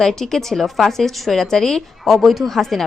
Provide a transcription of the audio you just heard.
টিকেছিল fascist স্বৈরাচারী অবৈধ হাসিনা।